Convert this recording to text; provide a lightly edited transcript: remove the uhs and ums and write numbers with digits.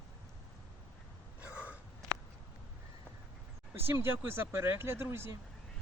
Усім дякую за перегляд, друзі.